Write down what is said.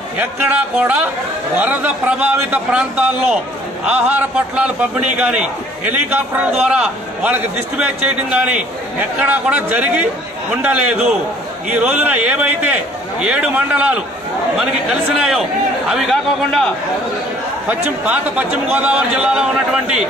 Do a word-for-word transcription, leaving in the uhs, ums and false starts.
ఎక్కడా కూడా వరద ప్రభావిత ప్రాంతాల్లో ఆహార పొట్లాలు పంపిణీ కానీ, హెలికాప్టర్ల ద్వారా వాళ్ళకి డిస్ట్రిబ్యూట్ చేయడం కానీ ఎక్కడా కూడా జరిగి ఉండలేదు. ఈ రోజున ఏవైతే ఏడు మండలాలు మనకి కలిసినాయో అవి కాకోకుండా పశ్చిమ పాత పశ్చిమ గోదావరి జిల్లాలో ఉన్నటువంటి.